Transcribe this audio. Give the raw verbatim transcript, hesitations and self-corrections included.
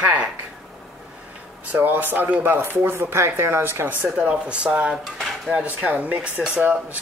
Pack. So I'll, I'll do about a fourth of a pack there, and I just kinda set that off the side. And I just kinda mix this up. Just